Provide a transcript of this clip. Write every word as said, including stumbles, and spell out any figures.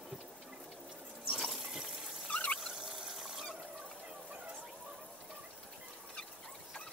(no speech)